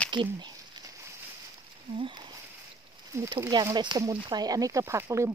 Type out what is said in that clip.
กินนี่ มีทุกอย่างเลยสมุนไพร อันนี้ก็ผักลืม